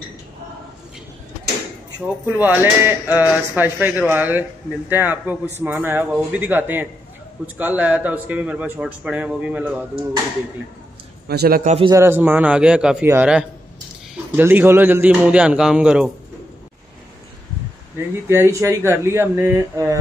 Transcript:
Shop खुलवा लें, सफाई सफाई करवा के मिलते हैं आपको। कुछ सामान आया हुआ वो भी दिखाते हैं, कुछ कल आया था उसके भी मेरे पास शॉर्ट्स पड़े हैं, वो भी मैं लगा दूँगा, वो भी देख लें। माशाल्लाह काफ़ी सारा सामान आ गया, काफ़ी आ रहा है। जल्दी खोलो, जल्दी मुँह ध्यान काम करो। नहीं जी, तैयारी श्यारी कर ली हमने।